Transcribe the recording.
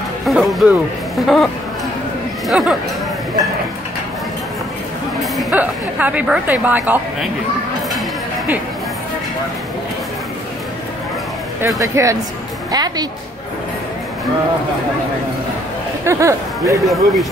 It'll do. Happy birthday, Michael. Thank you. There's the kids. Happy. You're gonna be a movie.